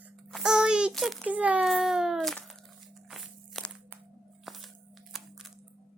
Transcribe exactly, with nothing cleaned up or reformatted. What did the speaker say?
Ay, çok güzel.